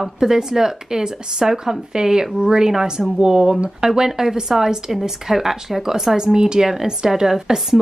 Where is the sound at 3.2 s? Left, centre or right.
Centre.